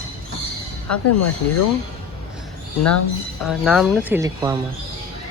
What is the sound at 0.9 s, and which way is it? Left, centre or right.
Speech, left.